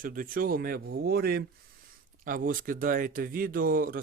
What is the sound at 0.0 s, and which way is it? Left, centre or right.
Speech, right.